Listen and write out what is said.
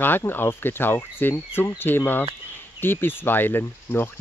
Fragen aufgetaucht sind zum Thema, die bisweilen noch